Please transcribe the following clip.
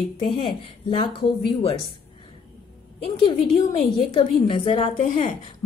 देखते हैं लाखों व्यूअर्स। इनके वीडियो में ये कभी नजर आते हैं।